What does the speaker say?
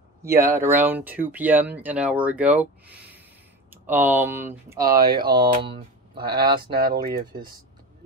Yeah, at around 2 p.m., an hour ago, I asked Natalie if his